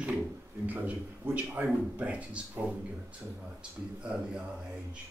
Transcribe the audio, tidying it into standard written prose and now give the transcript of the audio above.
Enclosure, which I would bet is probably going to turn out to be early Iron Age.